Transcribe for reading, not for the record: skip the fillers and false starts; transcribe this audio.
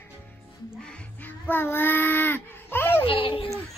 Baba.